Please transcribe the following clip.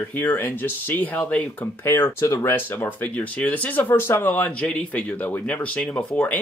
Here and just see how they compare to the rest of our figures here. This is the first time in the line JD figure, though. We've never seen him before,